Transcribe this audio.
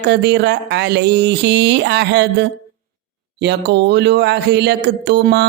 യഖ്ദിറ അലൈഹി അഹദ്. യഖൂലു അഹ്ലക്തു.